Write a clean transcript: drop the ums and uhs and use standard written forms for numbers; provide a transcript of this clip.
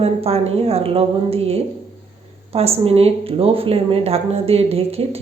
পানি আর লবণ দিয়ে 5 মিনিট লো ফ্লেমে ঢাকনা দিয়ে ঢেকে।